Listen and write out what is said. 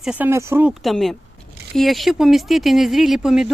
Саме фруктами. І якщо помістити незрілі помідори,